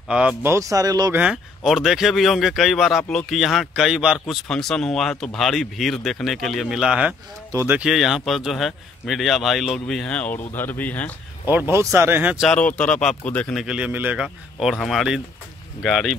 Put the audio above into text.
बहुत सारे लोग हैं और देखे भी होंगे कई बार आप लोग कि यहाँ कई बार कुछ फंक्शन हुआ है तो भारी भीड़ देखने के लिए मिला है। तो देखिए यहाँ पर जो है मीडिया भाई लोग भी हैं और उधर भी हैं और बहुत सारे हैं, चारों तरफ आपको देखने के लिए मिलेगा। और हमारी गाड़ी।